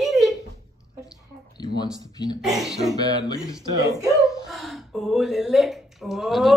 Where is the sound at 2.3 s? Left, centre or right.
Centre.